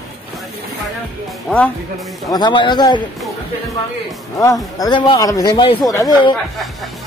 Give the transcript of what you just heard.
Ha? Sama-sama ya, Ustaz. Ha? Tak boleh sembang, tak boleh sembang esok tak boleh.